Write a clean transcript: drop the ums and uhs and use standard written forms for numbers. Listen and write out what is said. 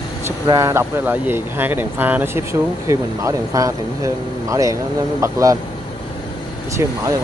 Supra đọc đây là gì? Hai cái đèn pha nó xếp xuống, khi mình mở đèn pha thì nó mở đèn nó mới bật lên. Chút xíu mở.